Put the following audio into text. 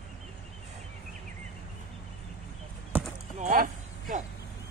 Nossa!